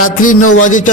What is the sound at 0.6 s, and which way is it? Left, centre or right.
Speech, left.